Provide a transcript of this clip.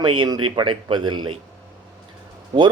இன்றி படைப்பதில்லை.